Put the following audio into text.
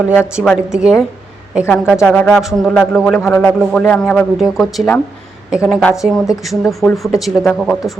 চলে যাচ্ছি বাড়ির দিকে। এখানকার জায়গাটা সুন্দর লাগলো বলে, ভালো লাগলো বলে আমি আবার ভিডিও করছিলাম। এখানে গাছের মধ্যে কি সুন্দর ফুল ফুটেছিল, দেখো কত।